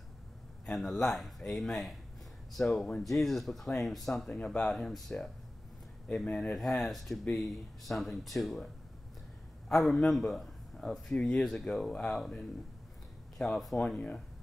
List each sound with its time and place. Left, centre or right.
0.7 s a man's voice: centre
6.2 s speech: centre
6.5 s a man's voice: centre
9.7 s a man's voice: centre